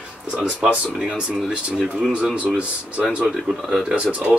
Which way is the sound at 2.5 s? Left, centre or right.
Right.